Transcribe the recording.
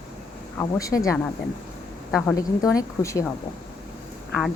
অবশ্যই জানাবেন, তাহলে কিন্তু অনেক খুশি হব। আর।